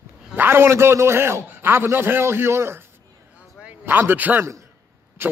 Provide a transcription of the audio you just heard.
I don't want to go to no hell. I have enough hell here on earth. I'm determined to